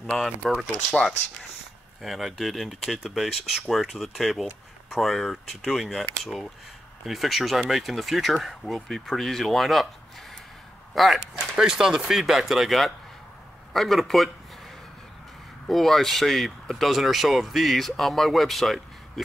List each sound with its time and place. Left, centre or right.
0.1 s speech: centre
11.0 s speech: centre
15.6 s speech: centre